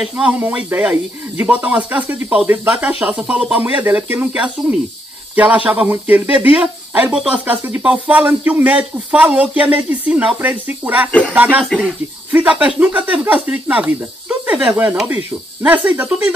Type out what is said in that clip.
Não arrumou uma ideia aí de botar umas cascas de pau dentro da cachaça, falou pra mulher dele, é porque ele não quer assumir. Que ela achava ruim porque ele bebia, aí ele botou as cascas de pau falando que o médico falou que é medicinal pra ele se curar da gastrite. Filho da peste nunca teve gastrite na vida. Tu não tem vergonha não, bicho? Nessa ideia, tu tem